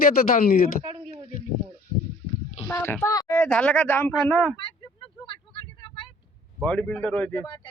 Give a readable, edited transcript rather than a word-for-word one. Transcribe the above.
देतो, थांब, मी देतो. ए, झालं का जाम खाणं? बॉडी बिल्डर होय ते.